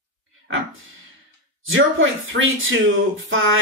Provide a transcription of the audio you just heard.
0.325.